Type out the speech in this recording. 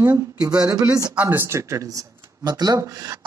कि variable is unrestricted in size, मतलब।